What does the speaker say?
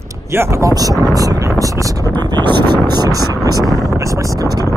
Yeah, about Sutton Senior. So this is going to be the Sutton 6 series. It's basically going to